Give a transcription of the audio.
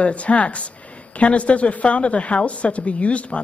Attacks. Canisters were found at a house said to be used by